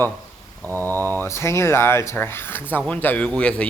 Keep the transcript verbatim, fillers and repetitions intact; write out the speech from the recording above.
어, 생일날 제가 항상 혼자 외국에서.